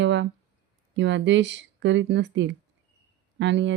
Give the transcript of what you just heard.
हेवा किंवा द्वेष करीत नसतील आणि.